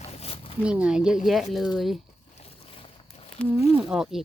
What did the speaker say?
นี่ไงเยอะแยะเลย ออกอีก